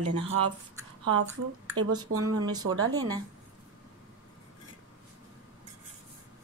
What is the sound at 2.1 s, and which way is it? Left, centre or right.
Speech, right.